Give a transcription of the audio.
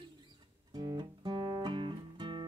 (no speech)